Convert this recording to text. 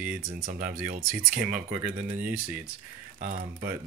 And sometimes the old seeds came up quicker than the new seeds. But